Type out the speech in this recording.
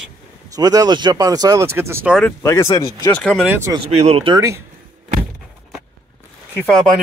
So with that, let's jump on the side. Let's get this started. Like I said, it's just coming in, so it's gonna be a little dirty. Key fob on.